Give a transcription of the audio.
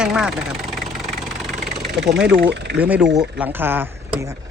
งมากนะครับ แต่ผมให้ดูหรือไม่ดูหลังคานี่ครับ